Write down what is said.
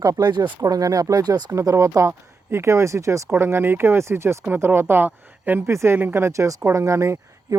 Apply చేసుకోవడం కానీ, apply చేసుకున్న తర్వాత ఈకేవైసీ చేసుకోవడం కానీ, ఈకేవైసీ చేసుకున్న తర్వాత ఎన్పిసిఐ లింక్ అనేది చేసుకోవడం కానీ.